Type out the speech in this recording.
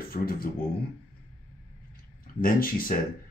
Fruit of the womb? Then she said,